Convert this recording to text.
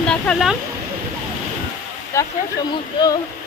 দেখালাম, দেখো সমুদ্র।